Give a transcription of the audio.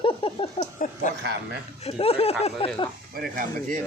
บ่ขามไหม ถามเลยเนาะ ไม่ได้ขามประเทศ